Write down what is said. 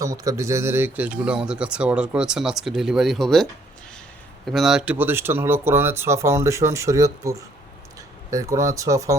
চমৎকার ডিজাইনের এই ক্রেস্টগুলো আমাদের কাছে অর্ডার করেছেন, আজকে ডেলিভারি হবে। এখানে আরেকটি প্রতিষ্ঠান হলো কোরআনের ছোঁয়া ফাউন্ডেশন, শরীয়তপুর। এই কোরআনের ছোঁয়া।